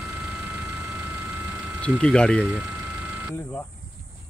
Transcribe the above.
जिनकी गाड़ी है ये।